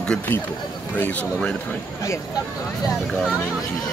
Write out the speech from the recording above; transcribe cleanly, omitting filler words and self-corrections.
Good people. Praise the Lord. Ready to pray? Yes. Father God, in the name of Jesus.